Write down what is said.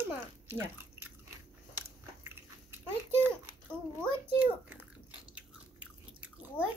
Mama. Yeah. What do?